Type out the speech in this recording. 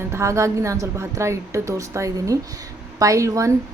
ಅಂತ. ಹಾಗಾಗಿ ನಾನು ಸ್ವಲ್ಪ ಹತ್ತಿರ ಇಟ್ಟು ತೋರಿಸ್ತಾ ಇದ್ದೀನಿ. ಪೈಲ್ 1.